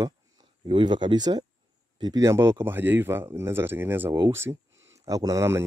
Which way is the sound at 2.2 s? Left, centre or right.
Right.